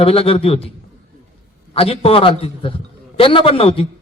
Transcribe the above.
सभेला गर्दी होती. अजित पवार आलते तिथं, त्यांना पण नव्हती.